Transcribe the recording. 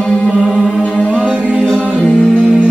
Hari-hari.